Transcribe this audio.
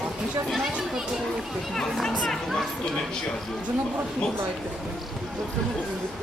Ну, зараз знаєш, перелетить. Вже наоборот підграйте. Вже.